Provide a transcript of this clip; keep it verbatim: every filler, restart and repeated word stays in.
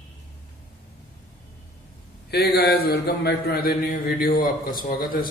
Hey guys, welcome back to another new video. आपका स्वागत है।